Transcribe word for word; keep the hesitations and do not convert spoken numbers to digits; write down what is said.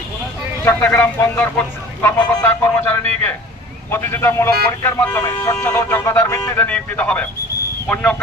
চট্টগ্রাম বন্দর কর্মকর্তা কর্মচারী নিয়োগে প্রতিযোগিতামূলক পরীক্ষার মাধ্যমে স্বচ্ছতা ও যোগ্যতার ভিত্তিতে নিয়োগ দিতে হবে। অন্য।